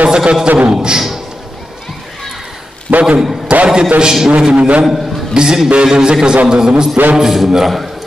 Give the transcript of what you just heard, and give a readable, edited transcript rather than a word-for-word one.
Fazla katkıda bulunmuş. Bakın, parke taş üretiminden bizim belediyemize kazandırdığımız 400 bin lira.